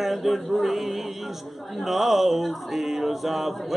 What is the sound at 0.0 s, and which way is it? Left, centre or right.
Male singing, centre.